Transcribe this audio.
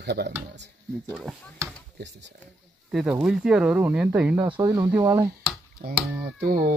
दुःख पाउनु भएको छ। बिचरा। त्यस्तो छ। त्यही त, व्हिल चेयरहरू हुने भने त हिँड्न सजिलो हुन्थ्यो उहाँलाई। त्यो।